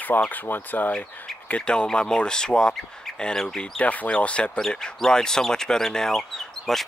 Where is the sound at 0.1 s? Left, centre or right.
Left.